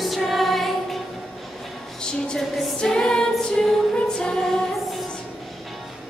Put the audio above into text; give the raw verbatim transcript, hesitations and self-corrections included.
Strike. She took a stand to protest.